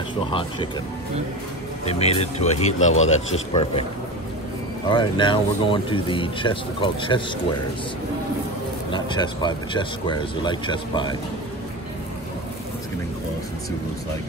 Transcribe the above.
Nashville hot chicken. They made it to a heat level that's just perfect. All right, now we're going to the chess, they're called chess squares. Not chess pie, but chess squares. They're like chess pie. Let's get in close and see what it looks like.